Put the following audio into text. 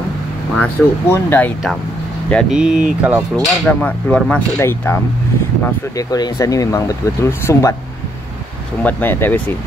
Masuk pun dah hitam. Jadi kalau keluar masuk dah hitam, maksud dia kondenser ni memang betul-betul sumbat. Sumbat banyak tai besi.